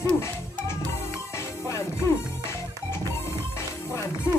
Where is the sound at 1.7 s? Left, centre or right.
Left.